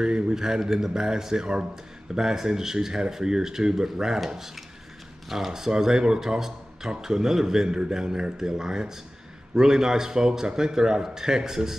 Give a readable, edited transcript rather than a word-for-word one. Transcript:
We've had it in the bass, or the bass industry's had it for years too, but Rattle's. So I was able to talk to another vendor down there at the Alliance. Really nice folks. I think they're out of Texas.